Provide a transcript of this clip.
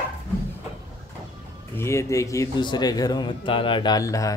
ये देखिए दूसरे घरों में ताला डाल रहा है।